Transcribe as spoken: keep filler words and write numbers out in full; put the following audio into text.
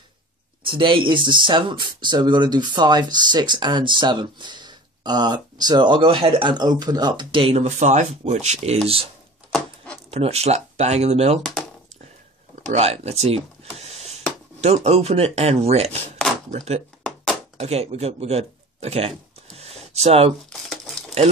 Today is the seventh, so we're gonna do five, six, and seven. Uh, so I'll go ahead and open up day number five, which is pretty much slap bang in the middle. Right, let's see. Don't open it and rip. Don't rip it. Okay, we're good, we're good. Okay. So, it